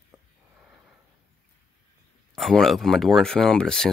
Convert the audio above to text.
I want to open my door and film, but as soon